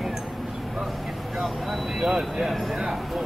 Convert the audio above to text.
Well, gets the job done, It does, yeah. Yeah. Cool.